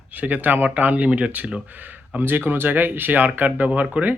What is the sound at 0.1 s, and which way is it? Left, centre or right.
Speech, right.